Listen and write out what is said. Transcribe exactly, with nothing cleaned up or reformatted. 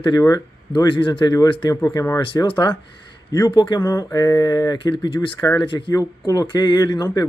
Anterior, dois vídeos anteriores tem o Pokémon Arceus, tá? E o Pokémon é, que ele pediu Scarlet aqui, eu coloquei ele, não pegou.